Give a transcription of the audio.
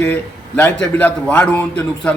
लाईटच्या बिलात वाढ होऊन ते नुकसान.